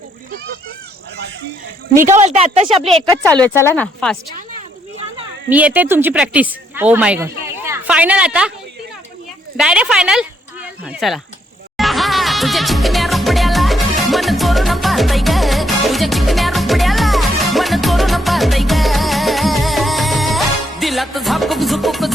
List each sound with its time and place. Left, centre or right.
2.0 s a woman's voice: right
3.4 s speech: centre
5.5 s a woman's voice: centre
9.6 s speech: centre
11.8 s music: centre